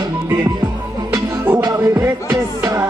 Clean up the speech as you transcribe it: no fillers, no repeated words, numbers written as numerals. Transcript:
Ou pa regrete sa.